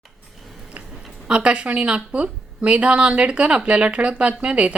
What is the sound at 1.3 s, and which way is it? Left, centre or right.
A woman's voice, right.